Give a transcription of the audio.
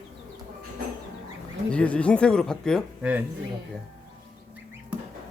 이게 이제 흰색으로 바뀌어요? 네, 흰색 바뀌어요.